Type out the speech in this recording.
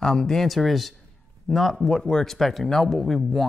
The answer is not what we're expecting, not what we want.